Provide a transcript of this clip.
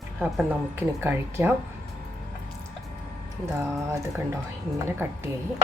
അപ്പം നമുക്കിനി കഴിക്കാം. ഇതാ ഇത് കണ്ടോ, ഇങ്ങനെ കട്ടിയായി.